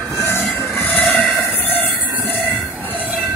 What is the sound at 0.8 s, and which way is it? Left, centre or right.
Train, left.